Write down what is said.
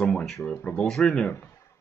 Заманчивое продолжение.